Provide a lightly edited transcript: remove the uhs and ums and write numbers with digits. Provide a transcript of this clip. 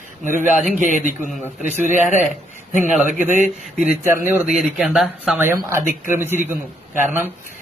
നിർവ്യാജം ഖേദിക്കുന്നു. തൃശ്ശൂരുകാരെ, നിങ്ങളതൊക്കെ ഇത് തിരിച്ചറിഞ്ഞ് പ്രതികരിക്കേണ്ട സമയം അതിക്രമിച്ചിരിക്കുന്നു. കാരണം